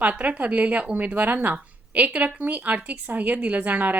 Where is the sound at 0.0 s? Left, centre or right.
Right.